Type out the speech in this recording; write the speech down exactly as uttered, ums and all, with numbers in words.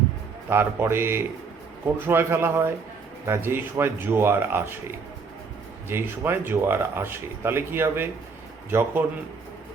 তারপরে কোন সময় ফেলা হয় না, যেই সময় জোয়ার আসে, যেই সময় জোয়ার আসে। তাহলে কী হবে? যখন